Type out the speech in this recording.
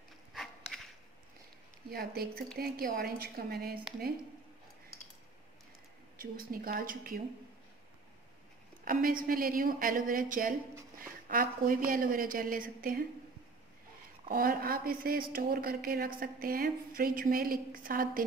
ये आप देख सकते हैं कि ऑरेंज का मैंने इसमें जूस निकाल चुकी हूँ। अब मैं इसमें ले रही हूँ aloe vera gel. आप कोई भी aloe vera gel ले सकते हैं और आप इसे स्टोर करके रख सकते हैं फ्रिज में 7 दिन।